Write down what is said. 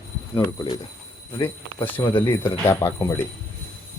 ನೋಡ್ಕೊಳ್ಳಿ ಇದು. ನೋಡಿ, ಪಶ್ಚಿಮದಲ್ಲಿ ಈ ಥರ ಟ್ಯಾಪ್ ಹಾಕೊಂಬೇಡಿ.